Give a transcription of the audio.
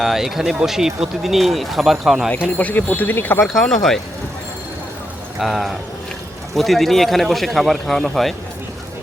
এখানে বসেই প্রতিদিনই খাবার খাওয়ানো হয়। এখানে বসে কি প্রতিদিনই খাবার খাওয়ানো হয়? প্রতিদিনই এখানে বসে খাবার খাওয়ানো হয়।